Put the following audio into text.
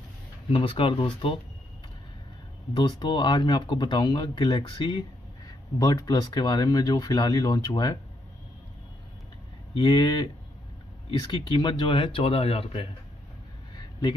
नमस्कार दोस्तों, आज मैं आपको बताऊंगा Galaxy Bud plus के बारे में जो फ़िलहाल ही लॉन्च हुआ है। ये इसकी कीमत जो है 14,000 रुपये है, लेकिन।